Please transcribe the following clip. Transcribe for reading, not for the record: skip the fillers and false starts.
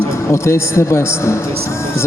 Отець Небесний, за